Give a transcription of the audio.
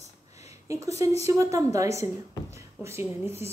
Nekk ussan-is i waṭam da i s-nniɣ. Ur ssineɣ ni Tizi.